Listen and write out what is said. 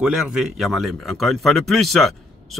Colère ve, ya malembe. Encore une fois de plus,